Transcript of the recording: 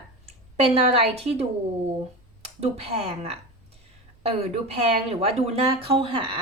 เป็นอะไรที่ดูแพงอะ เออดูแพงหรือว่าดูน่าเข้าหา